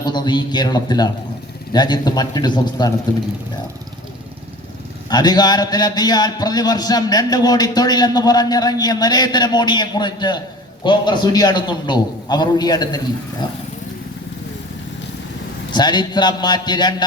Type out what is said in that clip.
ഈ കേരളത്തിലാണ്, രാജ്യത്ത് മറ്റൊരു സംസ്ഥാനത്തുമില്ല. അധികാരത്തിലെത്തിയാൽ പ്രതിവർഷം 2 കോടി തൊഴിലെന്ന് പറഞ്ഞിറങ്ങിയ നരേന്ദ്രമോദിയെ കുറിച്ച് കോൺഗ്രസ് ഉരിയാടുന്നുണ്ടോ? അവർ ഉരിയാടുന്നില്ല. ചരിത്രം മാറ്റി.